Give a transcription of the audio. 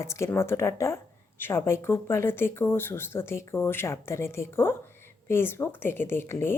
আজকের মতো টাটা। সবাই খুব ভালো থেকো, সুস্থ থেকো, সাবধানে থেকো। ফেসবুক থেকে দেখলে।